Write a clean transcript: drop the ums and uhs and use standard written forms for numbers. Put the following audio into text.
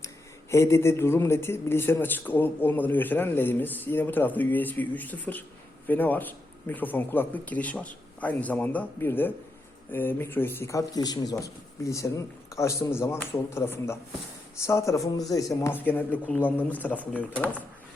HDD durum LED'i, bilgisayarın açık olup olmadığını gösteren LED'imiz. Yine bu tarafta USB 3.0 ve ne var? Mikrofon, kulaklık giriş var. Aynı zamanda bir de micro SD kart girişimiz var. Bilgisayarın açtığımız zaman sol tarafında. Sağ tarafımızda ise mouse genellikle kullandığımız taraf oluyor bu taraf.